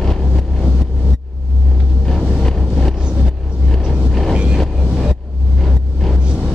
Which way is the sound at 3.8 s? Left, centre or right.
Centre.